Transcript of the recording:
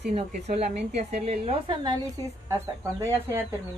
Sino que solamente hacerle los análisis hasta cuando ella sea terminada.